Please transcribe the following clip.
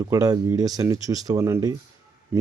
కూడా వీడియోస్ అన్ని చూస్తూ ఉండండి.